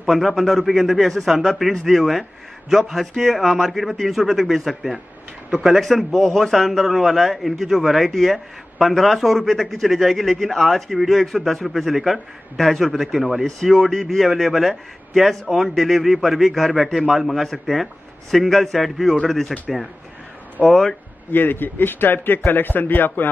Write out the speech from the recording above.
15-15 रुपए के अंदर भी ऐसे शानदार प्रिंट्स दिए हुए हैं जो आप हंस के मार्केट में 300 रुपये तक बेच सकते हैं। तो कलेक्शन बहुत शानदार होने वाला है। इनकी जो वैरायटी है 1500 रुपये तक की चली जाएगी, लेकिन आज की वीडियो 110 रुपये से लेकर 250 रुपये तक की होने वाली है। COD भी अवेलेबल है, cash on delivery पर भी घर बैठे माल मंगा सकते हैं, सिंगल सेट भी ऑर्डर दे सकते हैं। और ये देखिए इस टाइप के कलेक्शन भी आपको यहाँ।